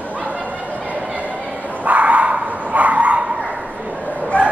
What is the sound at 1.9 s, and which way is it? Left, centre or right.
Bow-wow, right.